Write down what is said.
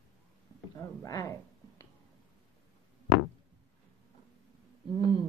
All right.